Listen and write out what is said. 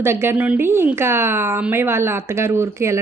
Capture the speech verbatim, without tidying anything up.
దగ్గర నుండి ఇంకా అమ్మాయి వాళ్ళ అత్తగారు ఊరికి.